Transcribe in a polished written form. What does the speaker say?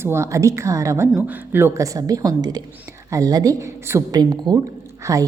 ಅಧಿಕಾರವನ್ನು ಲೋಕಸಭೆ ಹೊಂದಿದೆ. ಅಲ್ಲದೆ supreme court, high.